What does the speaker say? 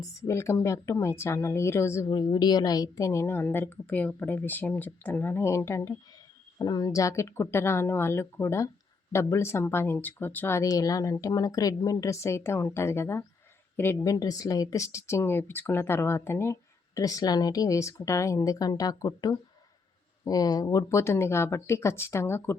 Welcome back to my channel. ఈరోజు వీడియోలో అయితే నేను అందరికీ ఉపయోగపడే విషయం చెప్తున్నాను. ఏంటంటే మనం జాకెట్ కుట్టరాని వాళ్ళు కూడా డబ్బులు సంపాదించుకోవచ్చు. అది ఎలానంటే మనకు రెడీమేడ్ డ్రెస్ అయితే ఉంటుంది కదా, ఈ రెడీమేడ్ డ్రెస్సులు అయితే స్టిచ్చింగ్ వేయించుకున్న తర్వాతనే డ్రెస్సులు అనేటివి వేసుకుంటారు. ఎందుకంటే ఆ కుట్టు ఊడిపోతుంది కాబట్టి ఖచ్చితంగా కుట్టు.